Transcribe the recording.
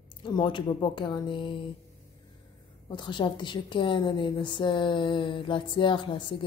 למרות שבבוקר אני עוד חשבתי שכן, אני אנסה להצליח להשיג.